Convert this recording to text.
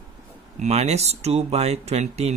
minus 2 by 29.